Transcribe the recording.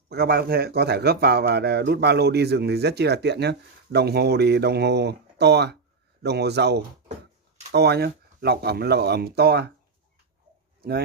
Các bác có thể gấp vào và đút ba lô đi rừng thì rất chi là tiện nhá. Đồng hồ thì đồng hồ to, đồng hồ dầu to nhá, lọc ẩm to. Đấy.